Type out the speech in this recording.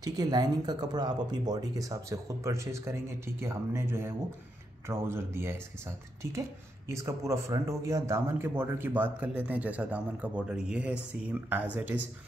ठीक है। लाइनिंग का कपड़ा आप अपनी बॉडी के हिसाब से खुद परचेज़ करेंगे, ठीक है। हमने जो है वो ट्राउज़र दिया है इसके साथ, ठीक है। इसका पूरा फ्रंट हो गया। दामन के बॉर्डर की बात कर लेते हैं। जैसा दामन का बॉर्डर ये है, same as it is.